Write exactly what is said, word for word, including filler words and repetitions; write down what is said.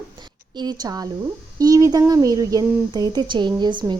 ఇది చాలు. ఈ విధంగా మీరు ఎంతైతే చేంజెస్ మీకు.